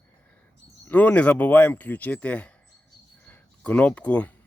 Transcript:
Ну, не забуваємо включити кнопку.